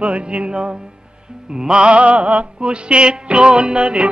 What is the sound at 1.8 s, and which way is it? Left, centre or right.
Speech, right.